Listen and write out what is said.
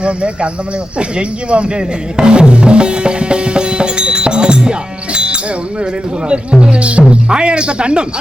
கந்தமலை எங்கேயும் போக முடியாது. அப்படியா? உண்மை வெளியில சொல்லாத. 1008 அண்டம்.